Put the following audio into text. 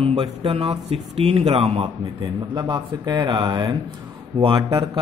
Combustion of 16 gram of methane, मतलब आपसे कह रहा है वाटर का।